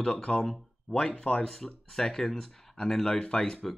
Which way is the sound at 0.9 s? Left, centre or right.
Left.